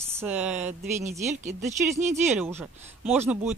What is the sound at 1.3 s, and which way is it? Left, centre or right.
Speech, right.